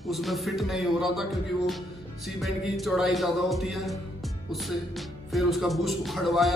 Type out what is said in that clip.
उसमें फिट नहीं हो रहा था क्योंकि वो सीमेंट की चौड़ाई ज़्यादा होती है उससे। फिर उसका बुश उखड़वाया।